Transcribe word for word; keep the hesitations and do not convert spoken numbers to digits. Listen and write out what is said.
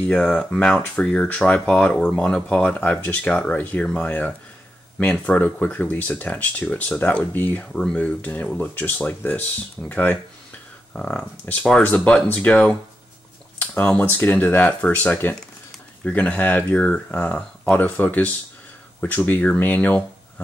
The uh, mount for your tripod or monopod, I've just got right here my uh, Manfrotto quick release attached to it, so that would be removed and it would look just like this. Okay, uh, as far as the buttons go, um, let's get into that for a second. You're going to have your uh, autofocus, which will be your manual.